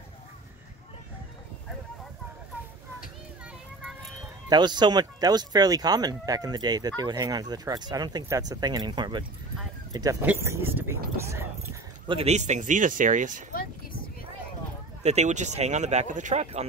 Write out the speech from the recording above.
That was so much, that was fairly common back in the day that they would hang on to the trucks. I don't think that's a thing anymore, but it definitely used to be. Look at these things. These are serious. What used to be a thing? That they would just hang on the back of the truck. On